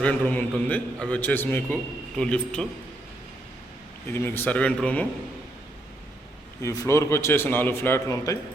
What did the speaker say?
Servant room ఉంటుంది. అవి వచ్చేసి మీకు 2 లిఫ్ట్. ఇది మీకు సర్వెంట్ రూము. ఈ ఫ్లోర్కి వచ్చేసి 4 ఫ్లాట్లు ఉంటాయి.